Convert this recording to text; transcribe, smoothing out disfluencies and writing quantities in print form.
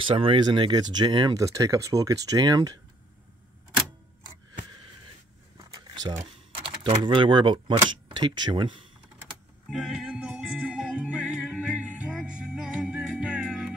For some reason it gets jammed, the take-up spool gets jammed. So don't really worry about much tape chewing.